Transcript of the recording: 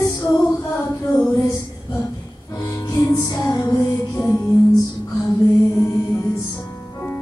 Hoja, flores de papel, quién sabe qué hay en su cabeza.